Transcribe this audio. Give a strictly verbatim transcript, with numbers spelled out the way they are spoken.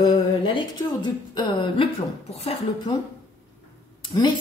Euh, la lecture du euh, le plomb, pour faire le plomb, mais.